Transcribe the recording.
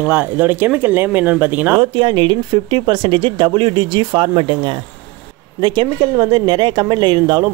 இதோட chemical name என்னென்னு பார்த்தீங்கன்னா ப்ரோத்தியானிடின் 50% WDG ஃபார்மேட்டுங்க. இந்த கெமிக்கல் வந்து நிறைய கம்பெனியில் இருந்தாலும்